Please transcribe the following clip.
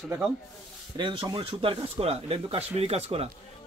দেখাও, এটা কিন্তু সম্পূর্ণ সুতার কাজ করা, এটা কিন্তু কাশ্মীরি কাজ করা।